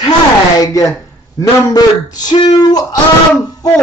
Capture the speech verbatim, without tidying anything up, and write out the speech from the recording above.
Tag number two of four.